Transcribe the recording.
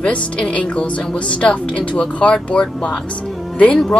Wrists and ankles and was stuffed into a cardboard box, then brought.